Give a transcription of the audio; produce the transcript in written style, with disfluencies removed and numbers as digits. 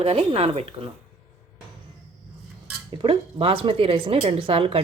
కానీ నానబెట్టుకుందాం. ఇప్పుడు బాస్మతి రైస్ని 2 సార్లు.